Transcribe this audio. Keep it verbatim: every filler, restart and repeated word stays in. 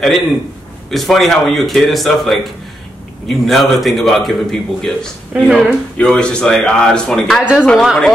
I didn't. It's funny how when you're a kid and stuff, like, you never think about giving people gifts. You know, you're always just like, ah, I just want to get. I just want